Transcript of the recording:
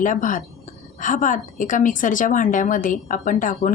भात, हा भात एका मिक्सरच्या भांड्यामध्ये आपण टाकून.